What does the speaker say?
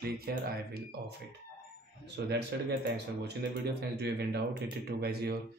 Click here, I will off it. So that's it guys, thanks for watching the video. Friends, do you have any doubt related to guys your